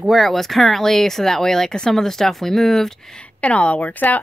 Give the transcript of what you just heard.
Where it was currently, so that way, like, 'cause some of the stuff we moved, it all works out.